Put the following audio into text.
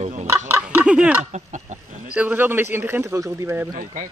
Ja. Het is overigens wel de meest intelligente vogel die we hebben.